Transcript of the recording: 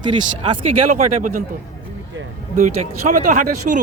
30। আজকে গেল কয়টায় পর্যন্ত? দুইটা। সবে তো হাটের শুরু।